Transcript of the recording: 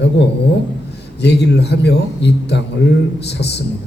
라고 얘기를 하며 이 땅을 샀습니다.